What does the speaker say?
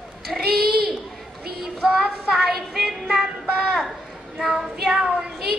Three. We were five in number. Now we are only